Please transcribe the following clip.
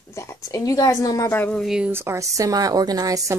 That. And you guys know my Bible reviews are semi-organized,